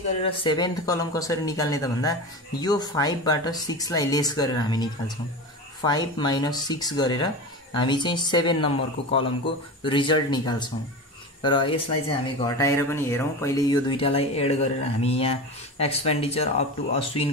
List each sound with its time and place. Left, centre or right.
0.2 s speech: centre